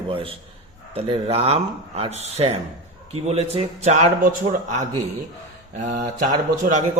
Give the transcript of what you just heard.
বয়স। তাহলে রাম আর শ্যাম কি বলেছে? 4 বছর আগে, 4 বছর আগে।